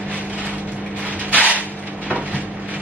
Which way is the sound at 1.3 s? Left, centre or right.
Right.